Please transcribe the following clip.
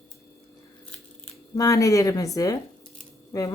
Nanelerimizi ve